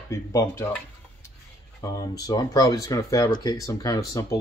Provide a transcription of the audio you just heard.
be bumped up. So I'm probably just going to fabricate some kind of simple